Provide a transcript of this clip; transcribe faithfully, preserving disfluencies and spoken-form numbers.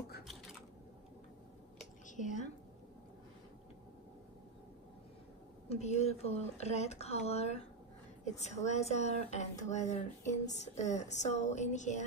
Here, beautiful red color. It's leather and leather in uh, sole in here.